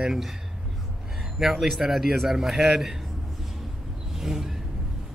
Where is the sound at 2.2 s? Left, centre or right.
Centre.